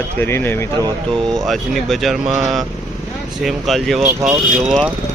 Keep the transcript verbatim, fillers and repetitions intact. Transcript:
કરીને મિત્રો, તો આજની બજારમાં સેમ કાલ જેવા ભાવ જોવા.